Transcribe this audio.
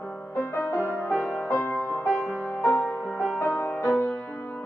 (no speech)